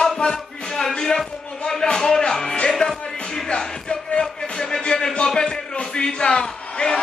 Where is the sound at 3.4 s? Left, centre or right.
Left.